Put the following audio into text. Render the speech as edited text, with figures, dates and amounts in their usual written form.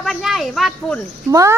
บ้านใหญ่วัดพุ่น บ่